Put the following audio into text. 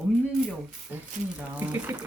없는 게 없습니다.